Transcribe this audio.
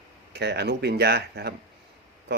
แค่อนุปริญญานะครับ ก็